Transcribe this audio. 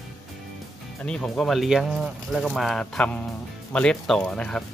อันนี้ผมก็มาเลี้ยงแล้วก็มาทำเมล็ดต่อนะครับ